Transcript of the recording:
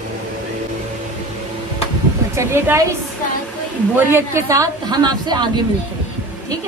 तो चलिए गाइस, बोरियत के साथ हम आपसे आगे मिलते हैं, ठीक है।